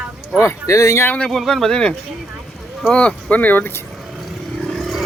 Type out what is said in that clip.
โอ้ เดี๋ยวสิย่างไปทางพุ้นก่อนบัดนี้นี่ โอ้ เพิ่นนี่